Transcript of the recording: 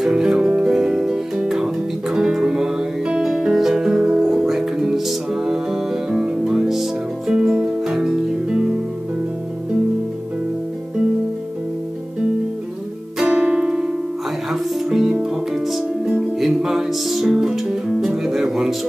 Can help me, can't be compromised or reconcile myself and you. I have three pockets in my suit where there once